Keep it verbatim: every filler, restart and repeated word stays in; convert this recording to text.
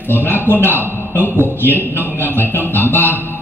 Có ra Côn Đảo trong cuộc chiến năm một nghìn bảy trăm tám mươi ba.